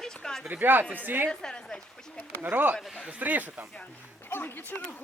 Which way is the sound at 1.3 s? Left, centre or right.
Centre.